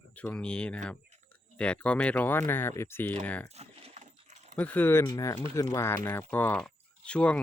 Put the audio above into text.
ช่วงนี้นะครับ แดดก็ไม่ร้อนนะครับ FC นะฮะ เมื่อคืนนะฮะเมื่อคืนวานนะครับก็ช่วง